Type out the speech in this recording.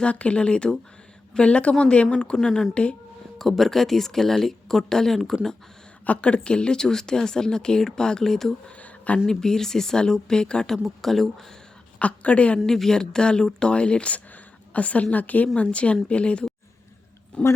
దాకా వెళ్ళలేదు. వెళ్ళకముందు ఏమనుకున్నానంటే కొబ్బరికాయ తీసుకెళ్ళాలి, కొట్టాలి అనుకున్నా. అక్కడికి వెళ్ళి చూస్తే అసలు నాకు ఏడుపు ఆగలేదు. అన్ని బీర్ సీసాలు, పేకాట ముక్కలు, అక్కడే అన్ని వ్యర్థాలు, టాయిలెట్స్. అసలు నాకేం మంచి అనిపించలేదు. మన.